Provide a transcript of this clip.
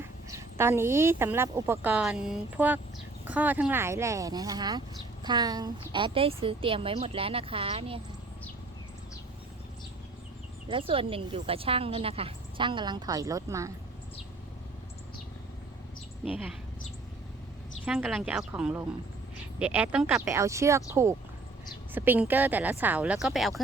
ตอนนี้สำหรับอุปกรณ์พวกข้อทั้งหลายแหล่เนี่ยนะคะ ทางแอดได้ซื้อเตรียมไว้หมดแล้วนะคะเนี่ยค่ะ แล้วส่วนหนึ่งอยู่กับช่างด้วยนะคะ ช่างกำลังถอยรถมา เนี่ยค่ะ ช่างกำลังจะเอาของลง เดี๋ยวแอดต้องกลับไปเอาเชือกผูกสปริงเกอร์แต่ละเสาแล้วก็ไปเอาเครื่อง